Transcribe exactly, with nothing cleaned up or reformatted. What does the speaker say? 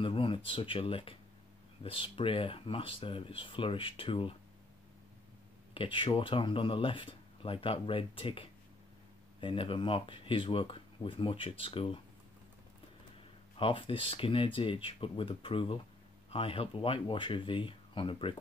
The run at such a lick, the sprayer master of his flourish tool. Get short-armed on the left like that red tick. They never marked his work with much at school. Half this skinhead's age, but with approval, I helped whitewash a V on a brick.